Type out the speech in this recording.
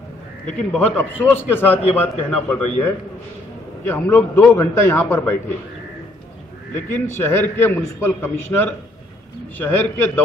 लेकिन बहुत अफसोस के साथ ये बात कहना पड़ रही है कि हम लोग 2 घंटा यहाँ पर बैठे, लेकिन शहर के म्युनिसिपल कमिश्नर शहर के।